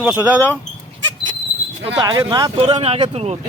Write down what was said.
বসো, যাও যাও। তো আগে না, তোরে আমি আগে তুলবো।